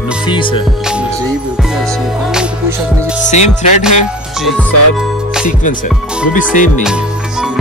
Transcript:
नफीस है। जी बिल्कुल ऐसी है, तो कोई शक नहीं। सेम थ्रेड है जी, साथ सीक्वेंस है, वो भी सेम नहीं है।